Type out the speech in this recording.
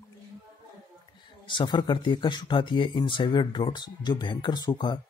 सफ़र करती है, कष्ट उठाती है, इन सेवियर ड्रॉट्स, जो भयंकर सूखा।